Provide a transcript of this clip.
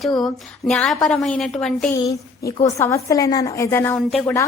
న్యాయపరమైనటువంటి మీకు సమస్యలైనా ఏదైనా ఉంటే కూడా.